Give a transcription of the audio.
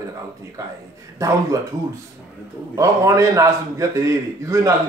Kaunti kaĩ down your tools. Okorwo nĩ nurse, uge atĩrĩrĩ, ithuĩ nurse.